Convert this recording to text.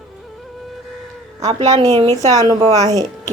आपला नेहमीचा अनुभव आहे.